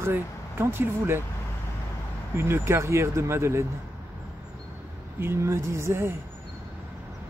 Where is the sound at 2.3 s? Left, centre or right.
Right.